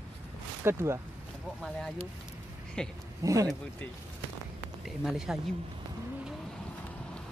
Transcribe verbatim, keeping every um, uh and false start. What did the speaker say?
Kedua. Kok malah ayu? Malah putih. Dek malah ayu.